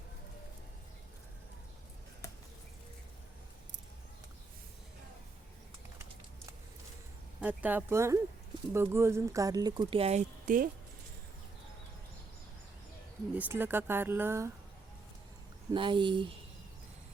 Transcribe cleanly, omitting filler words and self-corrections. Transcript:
आता आपण बघू अजून कारले कुठे आहेत ते. दिसलं का कारलं? नाही.